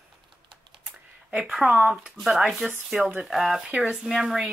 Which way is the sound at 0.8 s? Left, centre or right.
Centre.